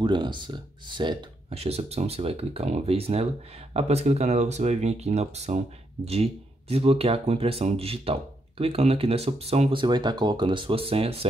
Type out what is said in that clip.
Segurança, certo? Achei essa opção, você vai clicar uma vez nela. Após clicar nela, você vai vir aqui na opção de desbloquear com impressão digital. Clicando aqui nessa opção, você vai estar colocando a sua senha, certo?